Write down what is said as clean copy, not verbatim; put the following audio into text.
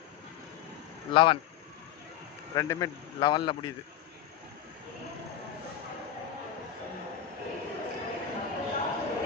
11 ரெண்டுமே 11ல் முடியுது.